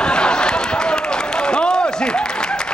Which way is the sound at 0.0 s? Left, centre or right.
Centre.